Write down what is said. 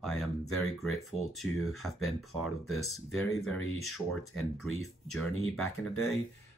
I am very grateful to have been part of this very, very short and brief journey back in the day.